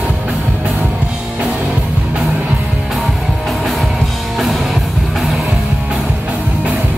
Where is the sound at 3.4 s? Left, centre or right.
Centre.